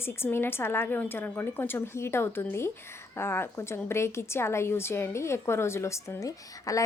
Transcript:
6 minutes అలాగే ఉంచారనుకోండి కొంచెం heat అవుతుంది. కొంచెం బ్రేక్ ఇచ్చి అలా యూజ్ చేయండి, ఎక్కువ రోజులు వస్తుంది. అలా.